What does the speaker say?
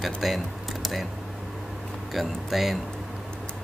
Content, content, content.